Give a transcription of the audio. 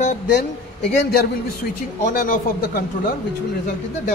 Then again there will be switching on and off of the controller, which will result in the